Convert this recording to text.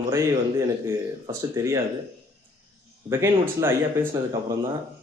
முறையை வந்து எனக்கு ஃபஸ்ட்டு தெரியாது. பெகைன் வுட்ஸில் ஐயா பேசினதுக்கு அப்புறம் தான்.